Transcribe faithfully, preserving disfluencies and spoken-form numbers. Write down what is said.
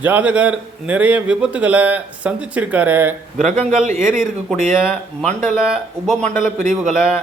ஜாதகர் நிறைய விபத்துகளை சந்திச்சிருக்காரு. கிரகங்கள் ஏறி இருக்கக்கூடிய மண்டல உபமண்டல பிரிவுகளை.